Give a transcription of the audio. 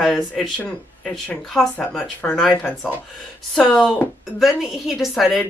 It shouldn't cost that much for an eye pencil. So then he decided